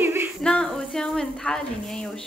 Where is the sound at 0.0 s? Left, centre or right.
Centre.